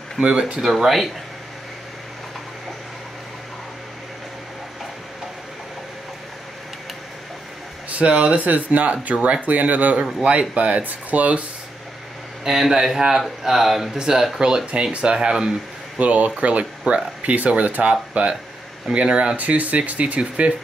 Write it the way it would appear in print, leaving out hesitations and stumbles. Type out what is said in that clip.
Move it to the right. So this is not directly under the light, but it's close. And I have, this is an acrylic tank, so I have a little acrylic piece over the top, but I'm getting around 260, 250.